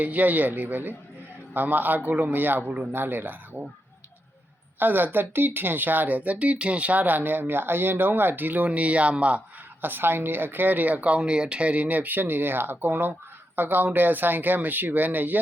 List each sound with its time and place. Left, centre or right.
0.0 s speech: right
2.9 s speech: right
4.8 s speech: right
9.8 s speech: right